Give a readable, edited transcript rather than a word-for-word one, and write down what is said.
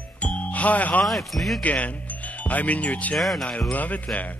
Hi, hi, it's me again. I'm in your chair and I love it there.